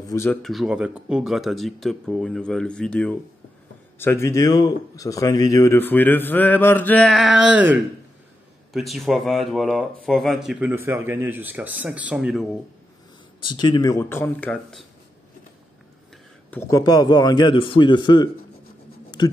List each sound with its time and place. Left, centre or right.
0.0 s speech: centre
13.5 s speech: centre
16.4 s speech: centre